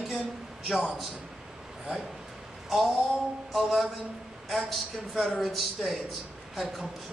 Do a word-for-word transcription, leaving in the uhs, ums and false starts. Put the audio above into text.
Lincoln, Johnson, right? All eleven ex-Confederate states had completely.